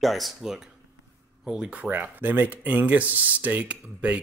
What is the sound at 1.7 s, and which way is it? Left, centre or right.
Speech, right.